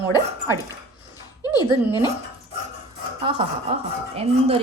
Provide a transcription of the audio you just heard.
അങ്ങോട്ട് അടിക്കും. ഇനി ഇതിങ്ങനെ ആഹാ ആഹാ എന്തൊരു.